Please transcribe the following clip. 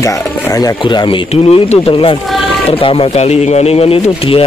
Nggak hanya gurami. Dulu itu pernah pertama kali ingon-ingon itu dia.